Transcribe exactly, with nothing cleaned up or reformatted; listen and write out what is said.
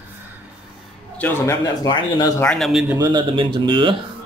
អញ្ចឹងសម្រាប់អ្នកស្រឡាញ់គឺនៅស្រឡាញ់អ្នកមានជំនឿនៅតែមានជំនឿ។